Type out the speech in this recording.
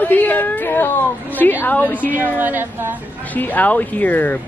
Here. She out here. She out here.